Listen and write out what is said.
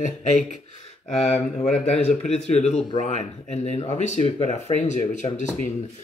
Hake. And what I've done is I put it through a little brine, and then obviously we've got our friends here, which I've just been